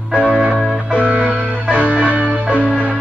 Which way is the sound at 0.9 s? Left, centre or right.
Right.